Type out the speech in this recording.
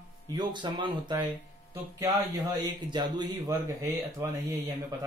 योग समान होता है। तो क्या यह एक जादुई वर्ग है अथवा नहीं है, यह हमें पता।